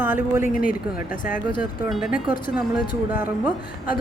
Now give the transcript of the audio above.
പാല് പോലെ ഇങ്ങനെ ഇരിക്കും കേട്ടോ. സാഗോ ചേർത്തുകൊണ്ട് തന്നെ കുറച്ച് നമ്മൾ ചൂടാറുമ്പോൾ അത്.